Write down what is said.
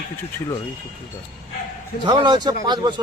কিছু ছিল এই শত্রুতা? ঝামেলা হয়েছে 5 বছর।